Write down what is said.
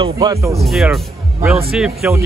Battles here. We'll see if he'll